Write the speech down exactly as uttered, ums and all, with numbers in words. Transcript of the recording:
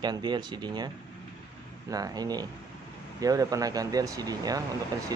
Ganti L C D-nya. Nah, ini dia udah pernah ganti L C D-nya. Untuk L C